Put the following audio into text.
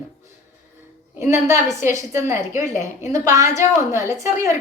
ഇന്നെന്താ വിശേഷിച്ചെന്നായിരിക്കും ഇല്ലേ? ഇന്ന് പാചകമൊന്നുമല്ല, ചെറിയൊരു